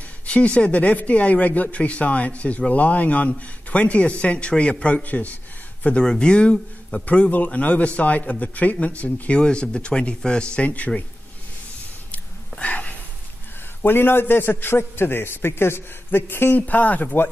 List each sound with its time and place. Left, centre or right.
0.3 s speech: left
6.0 s speech: centre
7.1 s speech: left
12.1 s a sound: left
13.8 s a man's voice: left
16.5 s speech: left